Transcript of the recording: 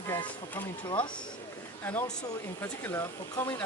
Guests for coming to us, and also in particular for coming.